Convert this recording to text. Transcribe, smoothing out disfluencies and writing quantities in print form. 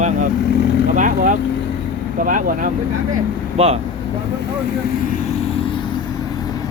บ้างครับกระบะบ่ครับ กระบะบ่น้ำ บ่